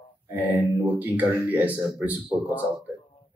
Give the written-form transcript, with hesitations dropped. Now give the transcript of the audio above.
and working currently as a principal consultant.